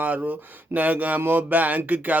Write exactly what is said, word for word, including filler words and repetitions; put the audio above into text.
నాకేమో బ్యాంకుకి.